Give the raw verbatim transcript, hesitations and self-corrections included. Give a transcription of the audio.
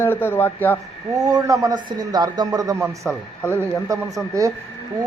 ಹೇಳ್ತಾ ಇದೆ ವಾಕ್ಯ? ಪೂರ್ಣ ಮನಸ್ಸಿನಿಂದ, ಅರ್ಧಂಬರ್ಧ ಮನಸ್ಸಲ್ಲ. ಅಲ್ಲಿ ಎಂಥ ಮನಸ್ಸಂತೆ?